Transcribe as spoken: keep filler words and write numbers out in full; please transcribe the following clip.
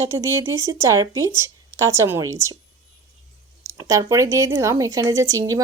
সাথে দিয়ে দিয়েছি চার পিস কাঁচামরিচ। তারপরে দিয়ে দিলাম এখানে যে চিংড়ি।